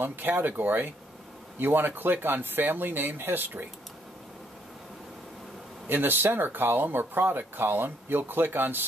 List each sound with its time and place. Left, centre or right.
0.0 s speech: right
5.9 s speech: right